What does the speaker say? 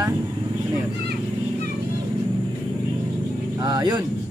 Ano yun? Yun.